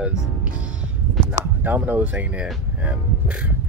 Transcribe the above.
Nah, Domino's ain't it. And